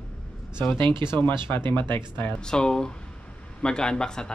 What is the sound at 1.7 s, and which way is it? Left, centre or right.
Speech, left.